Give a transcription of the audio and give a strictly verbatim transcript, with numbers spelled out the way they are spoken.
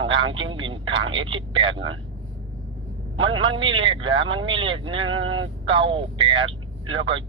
ข้างเครื่องบินข้าง เอฟ สิบแปดนะ มันมันมีเลขแหละมันมีเลขหนึ่งเก้าแปดแล้วก็